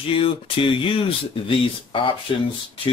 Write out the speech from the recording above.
You to use these options to